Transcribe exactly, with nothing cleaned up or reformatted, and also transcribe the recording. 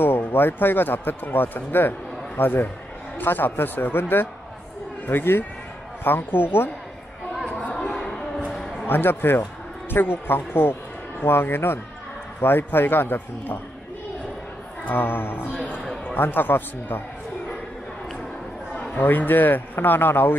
와이파이가 잡혔던 것 같은데 맞아요. 다 잡혔어요. 근데 여기 방콕은 안 잡혀요. 태국 방콕 공항에는 와이파이가 안 잡힙니다. 아, 안타깝습니다. 어, 이제 하나하나 나오기.